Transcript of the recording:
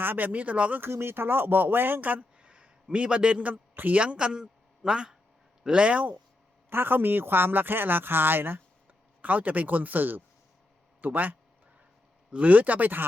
แบบนี้ตลอดก็คือมีทะเลาะเบาะแว้งกัน มีประเด็นกันเถียงกันนะ แล้ว ถ้าเขามีความระแคะระคายนะ เขาจะเป็นคนสืบ ถูกไหม หรือจะไปถาม